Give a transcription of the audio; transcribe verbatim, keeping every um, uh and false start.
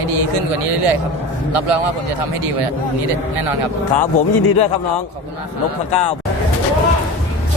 ให้ดีขึ้นกว่านี้เรื่อยๆครับ รับรองว่าผมจะทำให้ดีกว่านี้แน่นอนครับ ครับผมยินดีด้วยครับน้อง ขอบคุณมากครับ นพเก้า